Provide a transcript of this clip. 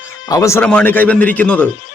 അവസരമാണ് കൈവന്നിരിക്കുന്നത്.